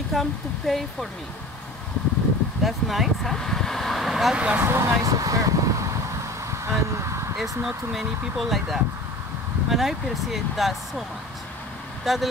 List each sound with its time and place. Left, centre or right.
0.1 s speech: centre
2.6 s speech: centre
4.4 s speech: right
4.6 s speech: right
5.1 s a sound: right
6.6 s speech: right
7.6 s speech: centre